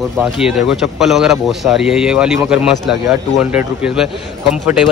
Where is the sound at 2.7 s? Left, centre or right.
Left.